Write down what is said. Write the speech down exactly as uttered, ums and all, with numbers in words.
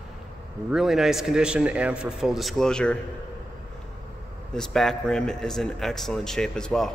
Really nice condition, and for full disclosure, this back rim is in excellent shape as well.